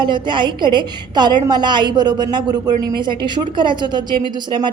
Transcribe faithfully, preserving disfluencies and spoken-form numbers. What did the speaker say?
आले होते आईकडे, कारण मला आईबरोबर ना गुरुपौर्णिमेसाठी शूट करायचं होतं, जे मी दुसऱ्या माझ्या.